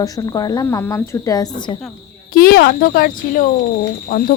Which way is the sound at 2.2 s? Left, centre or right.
Left.